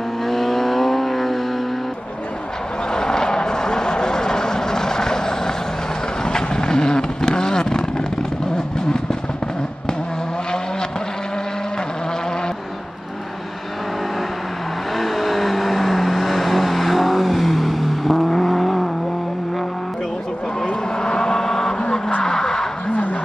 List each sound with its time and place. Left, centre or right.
0.2 s vehicle: centre
2.9 s vehicle: centre
15.0 s vehicle: centre
21.0 s vehicle: centre
22.2 s a sound: centre
22.8 s a sound: left